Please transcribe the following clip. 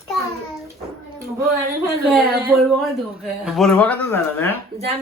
বলে বকাতে জানা না।